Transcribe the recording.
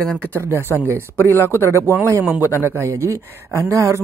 Dengan kecerdasan, guys. Perilaku terhadap uanglah yang membuat Anda kaya. Jadi Anda harus